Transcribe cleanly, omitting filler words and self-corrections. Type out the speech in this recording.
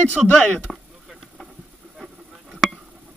Яйцо давит.